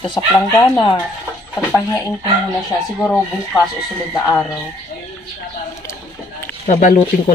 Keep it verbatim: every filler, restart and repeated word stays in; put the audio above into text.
Sa planggana. Pagpahingain ko muna siya. Siguro bukas o sunod na araw. Babalutin ko.